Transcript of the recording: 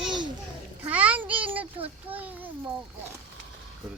다람쥐는 도토리를 먹어.